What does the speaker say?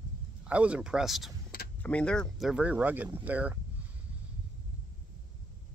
I was impressed. I mean, they're very rugged. They're